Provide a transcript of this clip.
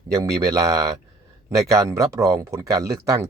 ยังมีเวลา ในการรับรองผลการเลือกตั้ง